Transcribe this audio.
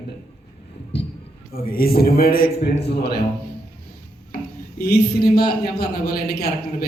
Okay, ഈ സിനിമയുടെ experience ഒന്ന് പറയാമോ? ഈ സിനിമ ഞാൻ പറഞ്ഞ പോലെ എന്റെ ക്യാരക്ടറിന്റെ.